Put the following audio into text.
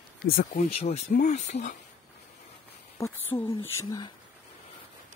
Закончилось масло подсолнечное.